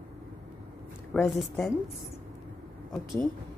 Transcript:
Resistance. Okay.